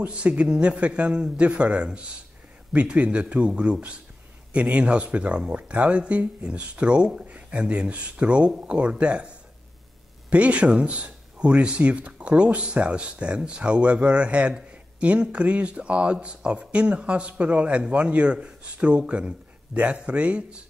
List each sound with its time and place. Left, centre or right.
0.0 s a man's voice: centre
10.3 s a man's voice: right